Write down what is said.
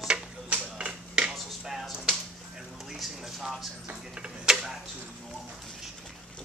Those muscle spasms and releasing the toxins and getting things back to a normal condition again.